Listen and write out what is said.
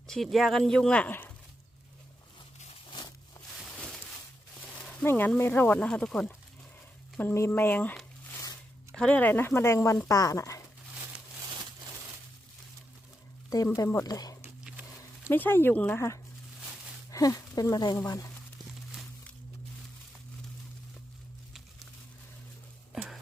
ฉีดยากันยุงอะ่ะ ไม่งั้นไม่รอดนะคะทุกคน มันมีแมง เขาเรียกอะไรนะแมลงวันป่าน่ะ เต็มไปหมดเลย ไม่ใช่ยุงนะคะ เป็นแมลงวัน